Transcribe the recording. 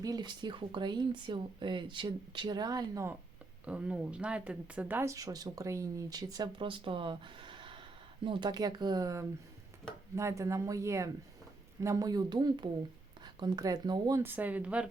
Біль всіх українців, чи реально, ну, знаєте, це дасть щось Україні, чи це просто, ну, так як, знаєте, на мою думку, конкретно ООН, це відверто.